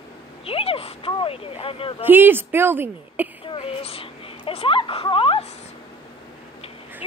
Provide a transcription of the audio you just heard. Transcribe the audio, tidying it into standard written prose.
You destroyed it, I know that. He's building it. There it is. Is that a cross?